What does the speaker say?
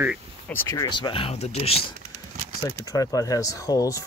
I was curious about how the dish, looks like the tripod has holes.